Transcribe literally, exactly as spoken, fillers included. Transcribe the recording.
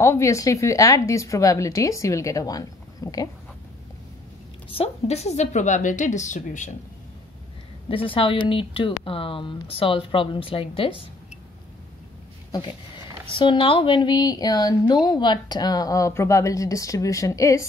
Obviously, if you add these probabilities, you will get a one. Okay. So this is the probability distribution. This is how you need to um, solve problems like this. Okay. So now when we uh, know what uh, uh, probability distribution is,